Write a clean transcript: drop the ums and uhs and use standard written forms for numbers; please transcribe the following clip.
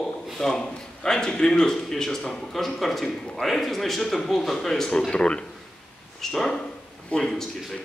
Там антикремлевских, я сейчас там покажу картинку, а эти, значит, это была такая история. Тролль. Что? Ольгинские такие.